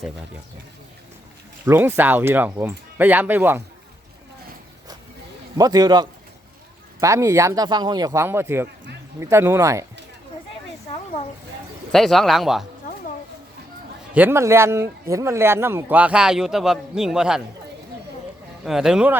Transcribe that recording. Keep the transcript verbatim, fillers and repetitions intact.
ใส่บาเดียว หลงสาวพี่น้องผมไปยามไปบ่วง บ่ถือดอก ป้ามียามตาฟังของอย่าขวางบ่ถือมีแตาหนูหน่อย ใส่ไปสองหมอง ใส่สองหลังบ่ สองหมอง เห็นมันแลนเห็นมันแลนน้ำกว่าค่าอยู่แต่ว่ายิ่งบ่ทัน เออแต่หนูน้อย